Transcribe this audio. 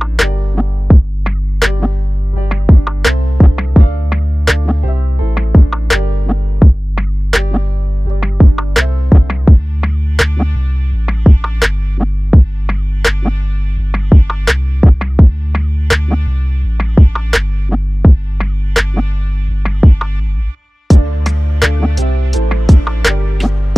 (no speech)